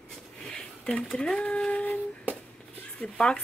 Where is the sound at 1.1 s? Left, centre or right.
Centre.